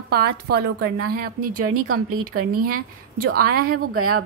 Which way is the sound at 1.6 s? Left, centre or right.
Right.